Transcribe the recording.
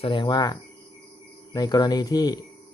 สดงว่า ในกรณีที่